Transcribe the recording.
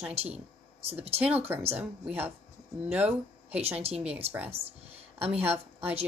H19. So the paternal chromosome, we have no H19 being expressed, and we have